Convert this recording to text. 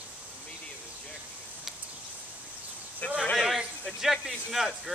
Immediate ejection. Hey, eject these nuts, Greg.